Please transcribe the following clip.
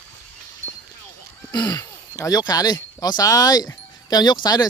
เอายกขาดิ เอาซ้าย แก้มยกซ้ายด้วย